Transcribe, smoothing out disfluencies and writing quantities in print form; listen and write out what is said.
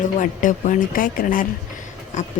वाटतं, पण काय करणार. आपलं.